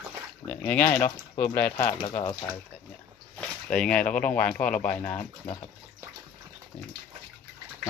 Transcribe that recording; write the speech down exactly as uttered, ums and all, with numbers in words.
เนี่ยง่ายๆเนาะเพิ่มแร่ธาตุแล้วก็เอาทรายใส่เนี่ย แต่ยังไงเราก็ต้องวางท่อระบายน้ำนะครับ